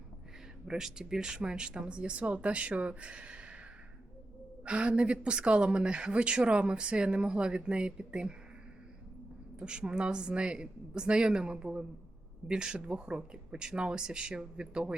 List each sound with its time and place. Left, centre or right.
0.7 s a woman's voice: centre
9.6 s speech: centre